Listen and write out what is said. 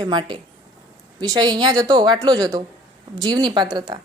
માટે. વિષય અહીંયા જ હતો, આટલો જ હતો, જીવની પાત્રતા.